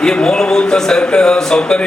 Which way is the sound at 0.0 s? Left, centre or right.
Centre.